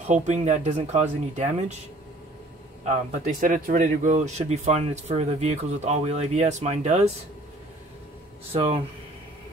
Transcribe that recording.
Hoping that doesn't cause any damage. But they said it's ready to go. It should be fine. It's for the vehicles with all-wheel ABS. Mine does. So.